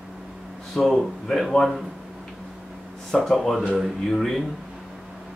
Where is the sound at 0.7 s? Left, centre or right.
Centre.